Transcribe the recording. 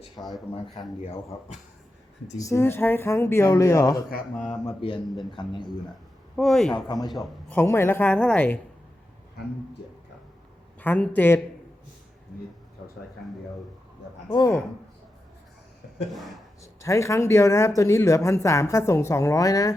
ใช้ประมาณครั้งเดียวครับ จริงๆ ซื้อใช้ครั้งเดียวเลยเหรอ ครับมาเปลี่ยนเป็นคันอย่างอื่นอ่ะ เฮ้ย เขาไม่ชอบ ของใหม่ราคาเท่าไหร่ 1,700ครับ 1,700 นี่เขาใช้ครั้งเดียวเหลือพัน โอ้ ใช้ครั้งเดียวนะครับ ตัวนี้เหลือ1,300ค่าส่ง200นะ